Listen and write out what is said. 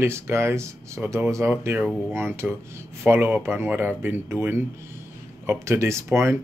List, guys. So those out there who want to follow up on what I've been doing up to this point,